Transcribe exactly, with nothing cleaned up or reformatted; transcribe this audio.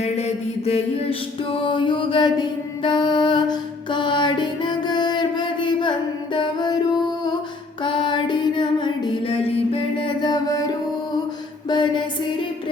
ಬೆಳೆದಿದೆ ಎಷ್ಟೋ ಯುಗದಿಂದ. ಕಾಡಿನ ಗರ್ಭದಿ ಬಂದವರು, ಕಾಡಿನ ಮಡಿಲಲಿ ಬೆಳೆದವರು, ಬನಸಿರಿ.